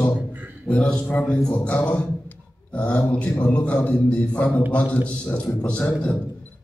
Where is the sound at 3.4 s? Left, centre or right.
Centre.